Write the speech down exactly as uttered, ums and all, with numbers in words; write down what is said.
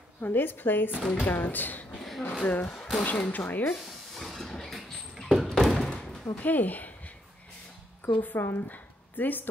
On this place, we got the washer and dryer. Okay, go from this